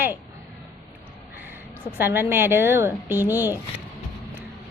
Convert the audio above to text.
สุขสันต์วันแม่เด้อปีนี้